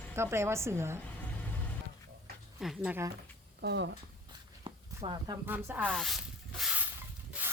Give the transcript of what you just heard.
ก็แปลว่าเสือ อ่ะนะคะ ก็ ฝากทำความสะอาด